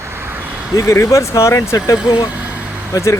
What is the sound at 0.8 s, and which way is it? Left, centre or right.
Speech, left.